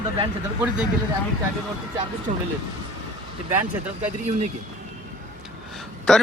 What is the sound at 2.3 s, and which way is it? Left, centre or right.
Speech, right.